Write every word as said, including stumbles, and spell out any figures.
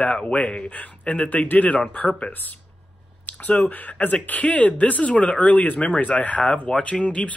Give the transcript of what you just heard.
That way, and that they did it on purpose. So as a kid, this is one of the earliest memories I have watching Deep